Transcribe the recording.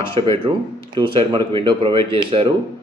Master bedroom two side మనకు window provide చేశారు.